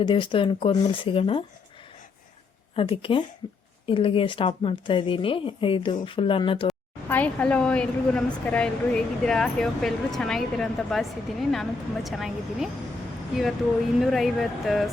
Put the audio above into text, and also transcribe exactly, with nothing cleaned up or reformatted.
ದೇವಸ್ಥಾನಕ್ಕೆ ಹೋದ್ಮೇಲೆ ಸಿಗೋಣ. ಅದಕ್ಕೆ ಇಲ್ಲಿಗೆ ಸ್ಟಾಪ್ ಮಾಡ್ತಾಯಿದ್ದೀನಿ. ಇದು ಫುಲ್ ಅನ್ನ ತೋ ಹಾಯ್, ಹಲೋ, ಎಲ್ರಿಗೂ ನಮಸ್ಕಾರ. ಎಲ್ಲರೂ ಹೇಗಿದ್ದೀರಾ? ಹೋಪ್ ಎಲ್ಲರೂ ಚೆನ್ನಾಗಿದ್ದೀರಾ ಅಂತ ಭಾವಿಸಿದ್ದೀನಿ. ನಾನು ತುಂಬ ಚೆನ್ನಾಗಿದ್ದೀನಿ. ಇವತ್ತು ಇನ್ನೂರೈವತ್ತು.